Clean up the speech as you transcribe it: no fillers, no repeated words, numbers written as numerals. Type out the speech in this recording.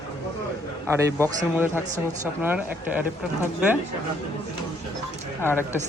আর এই বক্সের মধ্যে থাকছে হচ্ছে আপনার একটা অ্যাডাপ্টার থাকবে আর একটা।